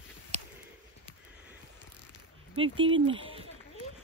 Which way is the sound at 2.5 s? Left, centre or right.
Centre.